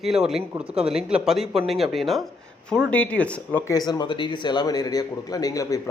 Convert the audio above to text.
கீழே ஒரு லிங்க் கொடுத்துருக்கோம். அந்த லிங்க்கில் பதிவு பண்ணீங்க அப்படின்னா full details, location, மற்ற டீட்டெயில்ஸ் எல்லாமே நேரடியாக கொடுக்கலாம். நீங்களே போய்.